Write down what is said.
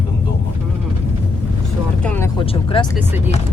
Дома. Все, Артем не хоче в креслі сидіти.